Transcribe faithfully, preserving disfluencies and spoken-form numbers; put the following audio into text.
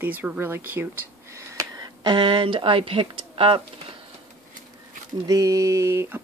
These were really cute. And I picked up the